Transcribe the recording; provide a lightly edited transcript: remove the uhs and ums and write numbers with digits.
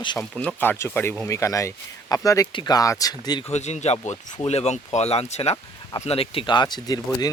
সম্পূর্ণ কার্যকরী ভূমিকা নেয়। আপনার একটি গাছ দীর্ঘদিন যাবৎ ফুল এবং ফল আনছে না, আপনার একটি গাছ দীর্ঘদিন।